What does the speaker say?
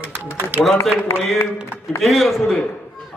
कोणाचे कोणी कितीही असू दे.